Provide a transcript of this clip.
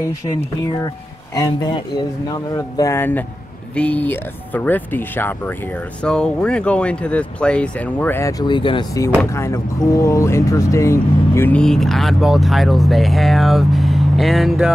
Here, and that is none other than the Thrifty Shopper here. So we're gonna go into this place and we're actually gonna see what kind of cool, interesting, unique, oddball titles they have, and